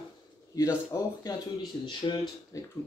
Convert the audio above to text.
Hier das auch hier natürlich, dieses Schild, wegtun.